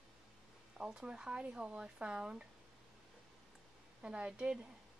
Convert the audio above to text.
Ultimate hidey hole I found. And I did.